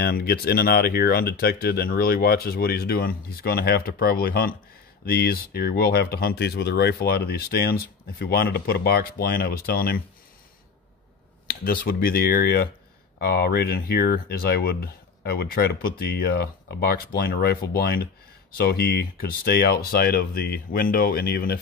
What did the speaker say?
And gets in and out of here undetected and really watches what he's doing. He's going to have to probably hunt these. He will have to hunt these with a rifle out of these stands. If he wanted to put a box blind, I was telling him this would be the area right in here is I would try to put the a box blind or rifle blind so he could stay outside of the window, and even if